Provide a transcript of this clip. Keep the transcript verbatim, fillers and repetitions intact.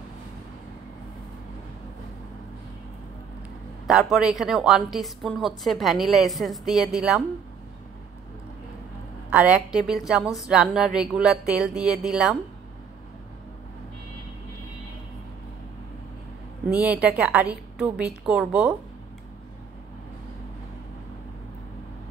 তারপরে এখানে one teaspoon হচ্ছে ভ্যানিলা এসেন্স দিয়ে দিলাম, আর এক টেবিল চামচ রান্নার রেগুলার তেল দিয়ে দিলাম। নিয়ে এটাকে আরেকটু বিট করব।